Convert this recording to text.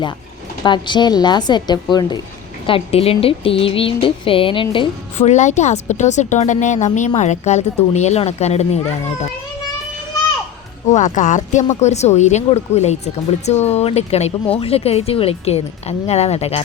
പക്ഷേ എല്ലാ സെറ്റപ്പും ഉണ്ട്. കട്ടിലുണ്ട്, TV ഉണ്ട്, ഫാനുണ്ട്. ഫുള്ളായിട്ട് ആസ്പെറ്റോസ് ഇട്ടുകൊണ്ട് തന്നെ നമ്മ ഈ മഴക്കാലത്ത് തുണിയെല്ലാം ഉണക്കാനിടുന്ന ഇടയാണ് കേട്ടോ. ഓ, ആ കാർത്തി അമ്മക്കൊരു സ്വൈര്യം കൊടുക്കൂല, ഈ ചെക്കൻ വിളിച്ചോണ്ടിരിക്കണം. ഇപ്പൊ മുകളിൽ കയറിച്ച് വിളിക്കേന്ന്. അങ്ങനാണ് കേട്ടോ.